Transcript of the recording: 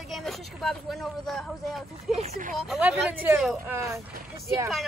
The game, the Shish Kebabs win over the Jose Altuve 11-2. This team kind